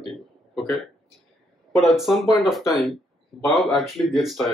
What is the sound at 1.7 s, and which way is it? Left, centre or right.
Speech, centre.